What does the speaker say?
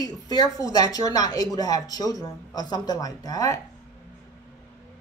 Fearful that you're not able to have children or something like that.